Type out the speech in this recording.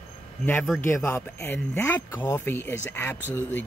Never give up. And that coffee is absolutely